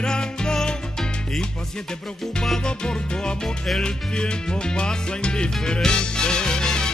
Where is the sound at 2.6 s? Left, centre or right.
Left.